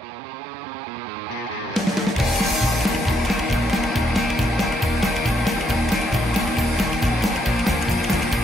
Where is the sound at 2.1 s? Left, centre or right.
Centre.